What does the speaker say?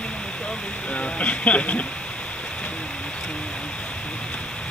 Ja.